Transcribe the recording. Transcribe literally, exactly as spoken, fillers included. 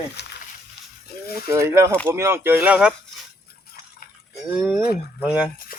โอ้เจออีกแล้วครับผมพี่น้องเจออีกแล้วครับ เออมาไง